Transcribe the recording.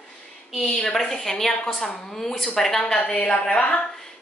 Y me parece genial, cosas muy súper gangas de las rebajas.